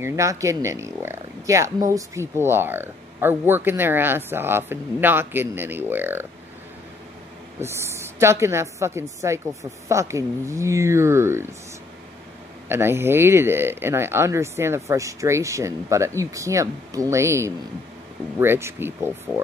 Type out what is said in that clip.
You're not getting anywhere. Yeah, most people are working their ass off and not getting anywhere. Was stuck in that fucking cycle for fucking years. And I hated it. And I understand the frustration, but you can't blame rich people for